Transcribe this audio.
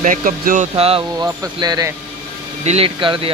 Backup जो था वो वापस ले रहे हैं, डिलीट कर दिया।